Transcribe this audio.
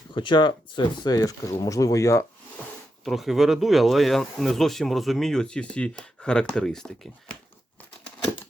Хоча це все, я ж кажу, можливо, я трохи вередую, але я не зовсім розумію ці всі характеристики.